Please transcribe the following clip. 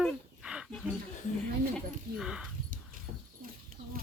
ไม่หนึ่งกับคิว